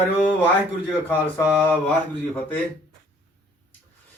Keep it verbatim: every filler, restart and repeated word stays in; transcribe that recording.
واہگرو جی کا خالصہ، واہگرو جی کی فتح۔